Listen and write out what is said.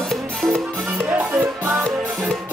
¿Qué te parece?